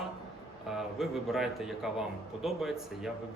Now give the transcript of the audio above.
Ви вибираєте, яка вам подобається. Я виберу.